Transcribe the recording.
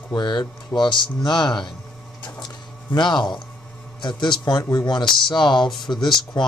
Squared plus 9. Now, at this point, we want to solve for this quantity.